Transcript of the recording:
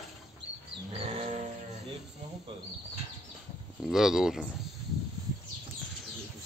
Я смогу повернуть? Да, должен.